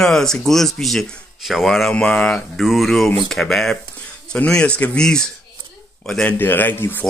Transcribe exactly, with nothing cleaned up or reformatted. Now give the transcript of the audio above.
Jeg skal gå ud og spise shawarma, durum, kebab. Så nu jeg skal vise, hvordan det er rigtigt.